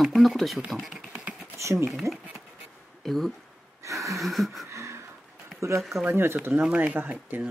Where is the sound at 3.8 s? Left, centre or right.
Right.